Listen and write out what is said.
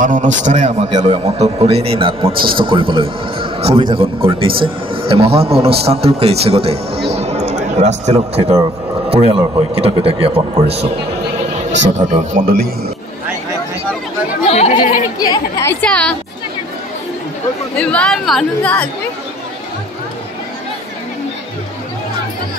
অনুষ্ঠানে আমাক ইয়ালৈ আমন্ত্ৰণ কৰি নি নাট মঞ্চস্থ কৰিবলৈ সুবিধাকণ কৰি দিছে। এই মহান অনুষ্ঠানটোক এই চেগতে ৰাজতিলক থিয়েটাৰৰ পৰিয়ালৰ হৈ কৃতজ্ঞতা জ্ঞাপন কৰিছোঁ। শ্ৰদ্ধা দৰ্শক মণ্ডলী, ইমান মানুহ।